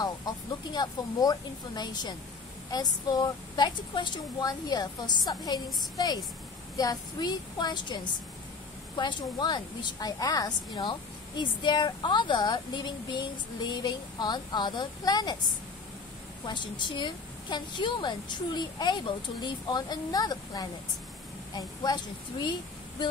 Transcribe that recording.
Of looking up for more information. As for back to question 1 here, for subheading space, there are three questions. Question 1, which I asked, is there other living beings living on other planets? Question 2, can human truly able to live on another planet? And question 3, will